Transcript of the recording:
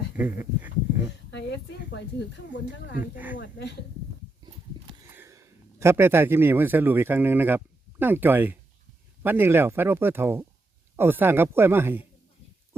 ให้ FC ข่อยถือข้างบนข้างล่างจังหวัดนะ ครับในท้ายคลิปนี้ผมสรุปอีกครั้งหนึ่งนะครับนั่งจ่อย ฟันอีกแล้วฟันว่าเพื่อเถา เอาสร้างกับกล้วยมาให้